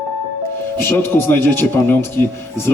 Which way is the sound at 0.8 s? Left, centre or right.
Left.